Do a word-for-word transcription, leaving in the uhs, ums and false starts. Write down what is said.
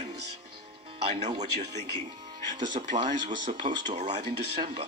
I know what you're thinking. The supplies were supposed to arrive in December.